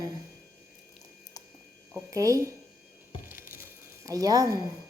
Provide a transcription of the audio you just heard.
Okay? Ayan.